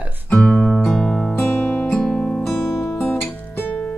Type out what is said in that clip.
F.